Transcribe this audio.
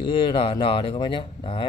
Chữ RN đây các bác nhé. Đấy.